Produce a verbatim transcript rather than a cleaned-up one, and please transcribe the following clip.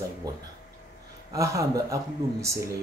Yona, ahambe akulungisele.